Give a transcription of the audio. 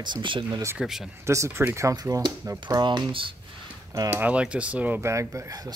Some shit in the description. This is pretty comfortable, no problems. I like this little bag.